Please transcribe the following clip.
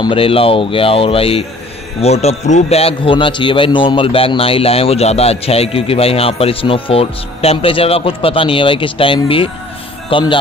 Umbrella हो गया, और भाई water proof bag होना चाहिए भाई, नॉर्मल बैग ना ही लाएं वो ज़्यादा अच्छा है, क्योंकि भाई यहाँ पर स्नोफॉल टेम्परेचर का कुछ पता नहीं है भाई, किस टाइम भी कम।